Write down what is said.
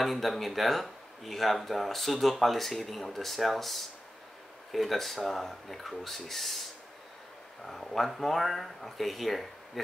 In the middle, you have the pseudopalisading of the cells. Okay, that's necrosis. One more. Okay, here.